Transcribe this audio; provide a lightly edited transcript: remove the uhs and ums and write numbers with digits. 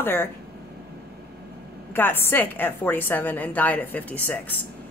Got sick at 47 and died at 56.